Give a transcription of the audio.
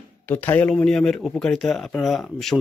তো থাই অ্যালুমিনিয়ামের উপকারিতা আপনারা শুনলেন।